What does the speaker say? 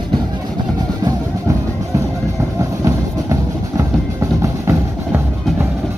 (no speech)